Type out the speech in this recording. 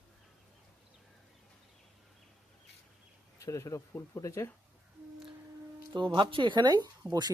ছোট ছোট ফুল ফুটেছে। তো ভাবছি এখানেই বসিয়ে।